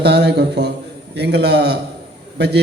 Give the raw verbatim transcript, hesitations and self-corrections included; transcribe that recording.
ತಾರೆ ಕೊರ್ಪ ಎಂಗಲ ಬಜ್ಜೆ.